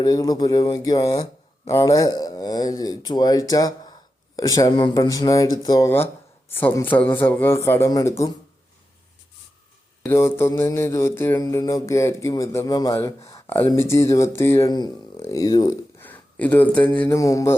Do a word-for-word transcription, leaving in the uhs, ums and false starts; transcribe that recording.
നടപടികൾ പുരോഗമിക്കുകയാണ്. നാളെ ചൊവ്വാഴ്ച ക്ഷേമ പെൻഷനായിട്ട് തുക സംസ്ഥാന സർക്കാർ കടമെടുക്കും. ഇരുപത്തൊന്നിന് ഇരുപത്തിരണ്ടിനൊക്കെ ആയിരിക്കും വിതരണം ആരംഭിച്ച് ഇരുപത്തി രണ്ട് ഇരു ഇരുപത്തഞ്ചിന് മുമ്പ്.